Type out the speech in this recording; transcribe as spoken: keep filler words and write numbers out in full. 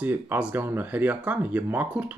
Ազգանունը հրեական է եւ մաքուր։